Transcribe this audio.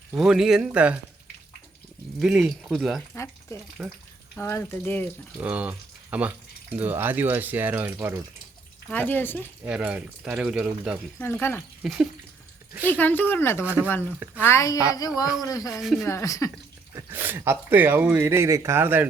ಓ, ನೀ ಎಂತ ಬಿಳಿ ಕೂದ್ಲ? ಅತ್ತೆ ಅವಲ್ತ ದೇವಿ. ಹಾಂ ಅಮ್ಮ, ಒಂದು ಆದಿವಾಸಿ ಹೇರ್ ಆಯಿಲ್ ಪಾಡೋಡು. ಆದಿವಾಸಿ? ಹೇರ್ ಆಯಿಲ್ ತಲೆಗೂ ಜ್ವರ ಉದ್ದಾಪು. ನನ್ನ ಕನ ಈ ಕಂಚುಗುರ್ನತ ಮತ್ತೆ ಬನ್ನು ಆಗಿ ಅದು ಹೋಗುರು. ಅತ್ತೆ ಅವು ಇರೇ ಇರೇ ಕಾರ್ದ.